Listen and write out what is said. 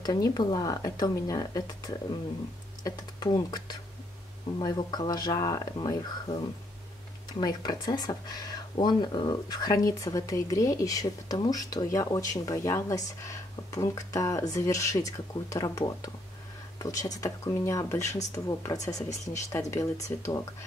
То ни было, это у меня этот пункт моего коллажа, моих процессов, он хранится в этой игре еще и потому, что я очень боялась пункта завершить какую-то работу. Получается, так как у меня большинство процессов, если не считать белый цветок,